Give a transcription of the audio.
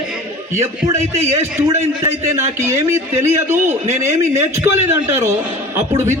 ఎప్పుడైతే ఏ స్టూడెంట్ అయితే నాకు ఏమీ తెలియదు, నేనేమీ నేర్చుకోలేదు అంటారో అప్పుడు.